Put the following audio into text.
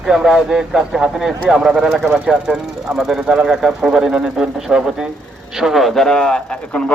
আমরা যে কাজটি হাতে নিয়েছি, আমরা যারা এলাকাবাসী আছেন, আমাদের জালাল কাকা ফুলবাড়ী ইউনিয়নের বিএনপি সভাপতি সহ যারা এখন।